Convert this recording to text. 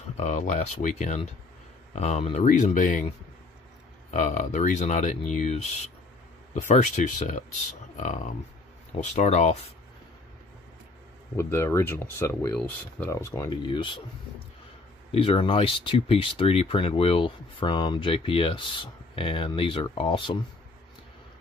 last weekend. And the reason being, the reason I didn't use the first two sets, we'll start off with the original set of wheels that I was going to use. These are a nice two-piece 3D printed wheel from JPS, and these are awesome.